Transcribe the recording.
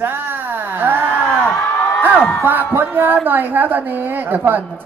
จ้า อ้าวฝากผลงานหน่อยครับตอนนี้ เดี๋ยวก่อน。